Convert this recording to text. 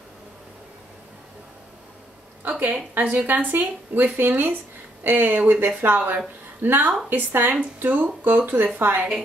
Okay, as you can see, we finished with the flower. Now it's time to go to the fire.